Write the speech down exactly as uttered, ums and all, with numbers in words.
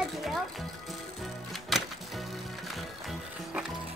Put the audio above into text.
지요.